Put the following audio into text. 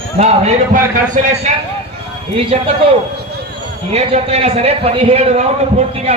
నా 1000 రూపాయల కన్సలేషన్. ఈ జతకు ఏ జత అయినా సరే 17 రౌండ్లు పూర్తిగా.